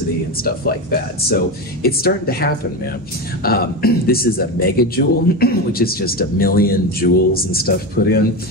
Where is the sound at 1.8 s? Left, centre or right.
Left.